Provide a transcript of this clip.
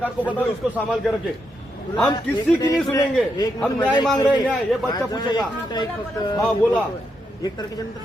को बताओ, इसको संभाल के रखे। हम किसी की नहीं सुनेंगे। हम न्याय मांग रहे हैं, न्याय। ये बच्चा पूछेगा. हाँ, बोला. 1 तारखेच्या नंतर.